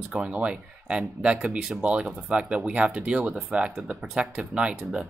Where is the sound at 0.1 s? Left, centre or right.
Centre.